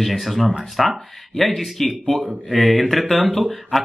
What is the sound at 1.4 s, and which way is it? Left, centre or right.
Speech, centre.